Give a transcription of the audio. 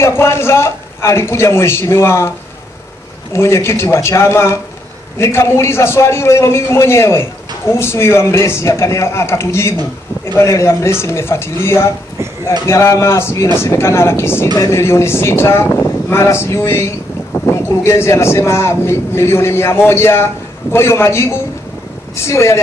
Ya kwanza alikuja mheshimiwa mwenyekiti wa chama, nikamuuliza swali hilo hilo mimi mwenyewe kuhusu hiyo ambresi, akatujibu bwana, ile ambresi nimefuatilia gharama sijui inasemekana 600,000, milioni 6, mara sijui mkurugenzi anasema milioni 100. Kwa hiyo majibu sio yale.